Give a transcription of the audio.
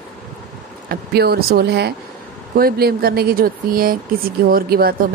Pure soul है। कोई blame करने की जरूरत नहीं है किसी की और की बातों में।